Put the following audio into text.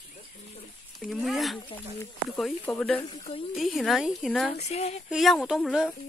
Ini muya. Duko i koboda. I hina, i hina. Yang tong bole.